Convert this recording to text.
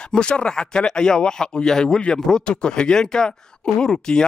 Musharaxa kale ayaa waxa uu yahay William Ruto, ku-xigeenka Uhuru Kenyatta.